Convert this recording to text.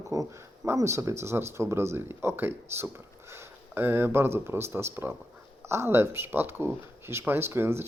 Mamy sobie Cesarstwo Brazylii. Ok, super. Bardzo prosta sprawa. Ale w przypadku hiszpańskojęzycznych